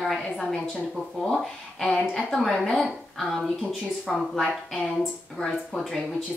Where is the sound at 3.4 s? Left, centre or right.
Centre.